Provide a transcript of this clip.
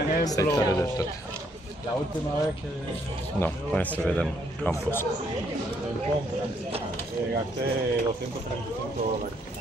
Asta e tare de tot. No, hai să vedem campusul. Gasté 235 dólares.